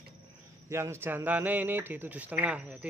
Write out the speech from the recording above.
Yang jantannya ini di 7,5. Jadi